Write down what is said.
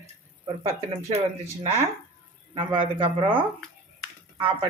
ஒரு 10 நிமிஷம் வந்துச்சுன்னா நம்ம அதுக்கப்புறம் ஆஃப்.